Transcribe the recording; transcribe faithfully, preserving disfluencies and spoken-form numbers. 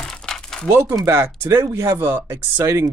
Welcome back. Today we have an exciting